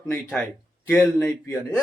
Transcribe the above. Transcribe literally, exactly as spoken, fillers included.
નહીં થાય, તેલ નહીં પીએ.